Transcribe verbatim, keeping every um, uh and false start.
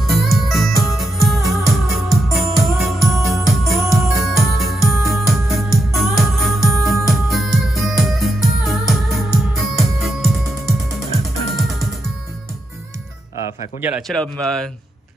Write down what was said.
À, phải công nhận là chất âm uh,